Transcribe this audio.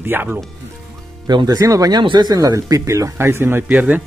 Diablo. Pero donde sí nos bañamos es en la del Pípilo. Ahí sí no hay pierde.